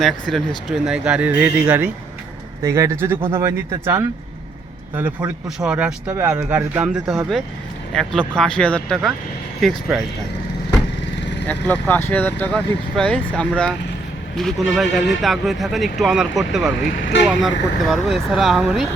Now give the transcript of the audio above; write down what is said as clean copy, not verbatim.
Accident history নাই, গাড়ি ready গাড়ি। তো এই গাড়িটা যদি কোনো ভাই নিতে চান তাহলে ফরিদপুর শহরে আসতে হবে, আর গাড়ির দাম দিতে হবে 1,80,000 টাকা ফিক্সড প্রাইস। 1,80,000 টাকা ফিক্সড প্রাইস। আমরা যদি কোনো ভাই গাড়ি নিতে আগ্রহী থাকেন একটু অনার করতে পারবো, একটু অনার করতে পারবো। এছাড়া আহামরি।